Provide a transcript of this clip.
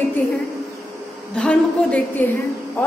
देखते हैं, धर्म को देखते हैं। और।